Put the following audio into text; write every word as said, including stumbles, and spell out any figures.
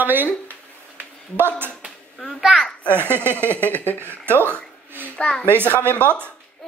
Gaan we in? Bad. Bad. Toch? Bad. Meester, gaan we in bad?